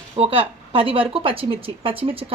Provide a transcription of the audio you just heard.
ఒక 10 వరకు పచ్చిమిర్చి.